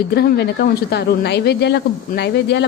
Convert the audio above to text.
విగ్రహం వెనుక ఉంచుతారు. నైవేద్యాల.